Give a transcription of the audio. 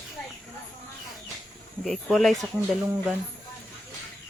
Ga-equalize akong dalunggan.